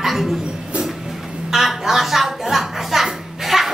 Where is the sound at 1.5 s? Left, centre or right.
Centre.